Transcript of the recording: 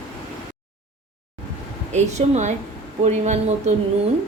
এই সময় পরিমাণ মতো নুন।